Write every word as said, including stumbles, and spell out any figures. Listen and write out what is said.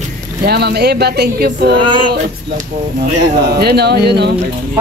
Yeah, Ma'am Eva, thank you po. Lang po. Yun o, yun o.